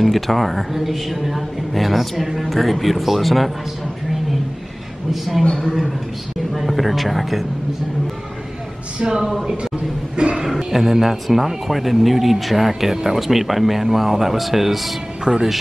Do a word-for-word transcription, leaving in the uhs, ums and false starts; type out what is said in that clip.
Guitar. Man, that's very beautiful, isn't it? Look at her jacket. And then that's not quite a nudie jacket. That was made by Manuel. That was his protege.